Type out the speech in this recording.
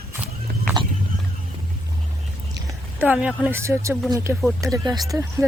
তো আমি এখন এসেছি হচ্ছে বুনিকে পড়তে রেখে আসতে।